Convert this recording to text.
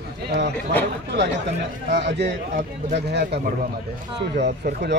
શું લાગે તમને, આજે આ બધા ગયા હતા મળવા માટે, શું જવાબ, સરખો જવાબ?